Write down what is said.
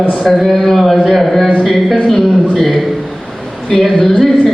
सगळ्यांना माझ्या आग्रहाची एकच विनंती आहे की या दोन्ही.